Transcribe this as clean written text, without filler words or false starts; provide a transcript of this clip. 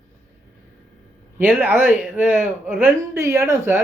அதாவது 2 இடம் சார்.